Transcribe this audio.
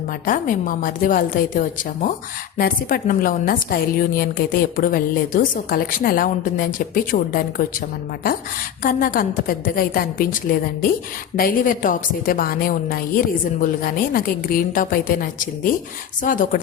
అనమాట. మేము మా మరిది వాళ్ళతో అయితే వచ్చాము. నర్సీపట్నంలో ఉన్న స్టైల్ యూనియన్కి అయితే ఎప్పుడూ వెళ్ళలేదు. సో కలెక్షన్ ఎలా ఉంటుంది అని చెప్పి చూడడానికి వచ్చామన్నమాట. కానీ నాకు అంత పెద్దగా అయితే అనిపించలేదండి. Daily wear tops అయితే బాగానే ఉన్నాయి, రీజనబుల్గానే. నాకు ఈ గ్రీన్ టాప్ అయితే నచ్చింది. సో అదొకటి.